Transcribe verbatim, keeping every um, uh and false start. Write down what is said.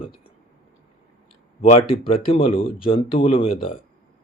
వాటి ప్రతిమలు జంతువుల మీద.